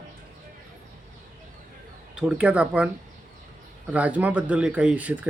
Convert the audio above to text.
थोडक्यात आपण राजमाबद्दल काही शेतकरी.